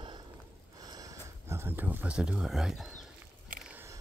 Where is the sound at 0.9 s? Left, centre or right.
Right; by 2.8 s centre.